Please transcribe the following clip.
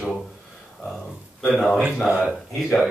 But no, he's not. He's got a